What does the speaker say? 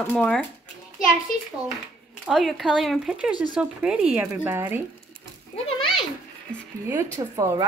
More? Yeah, she's full. Oh, your coloring pictures is so pretty, everybody. Look at mine. It's beautiful.